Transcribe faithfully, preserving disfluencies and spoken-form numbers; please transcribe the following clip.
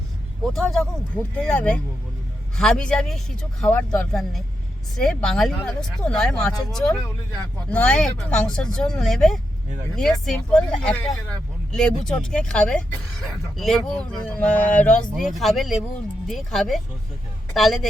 কোথাও যখন ঘুরতে যাবে হাবি জাবি কিছু খাওয়ার দরকার নেই। সে বাঙালি মানুষ তো নয় মাছের ঝোল নয় একটু মাংসের ঝোল নেবে, নিয়ে সিম্পল একটা লেবু চটকে খাবে, লেবু রস দিয়ে খাবে, লেবু দিয়ে খাবে, তাহলে।